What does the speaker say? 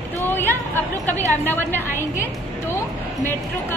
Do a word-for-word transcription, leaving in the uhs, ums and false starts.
तो या आप लोग कभी अहमदाबाद में आएंगे तो मेट्रो का।